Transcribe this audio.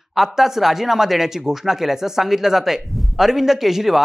आत्ताच राजीनामा देण्याची घोषणा केल्याचं सांगितलं जात आहे. अरविंद केजरीवाल.